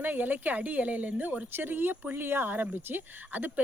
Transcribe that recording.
இலைக்கு அடி இலையிலேருந்து ஒரு சிறிய புள்ளியாக ஆரம்பித்து அது.